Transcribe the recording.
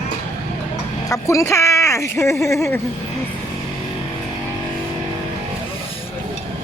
ขอบคุณค่ะ